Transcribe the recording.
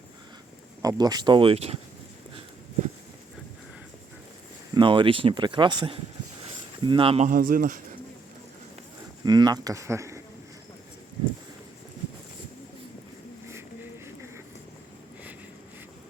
Облаштовують новорічні прикраси на магазинах, на кафе.